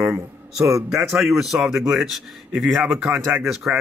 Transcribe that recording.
Normal. So that's how you would solve the glitch. If you have a contact that's crashed.